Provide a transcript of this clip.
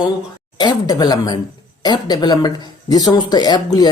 এবং app development যে সমস্ত অ্যাপগুলি।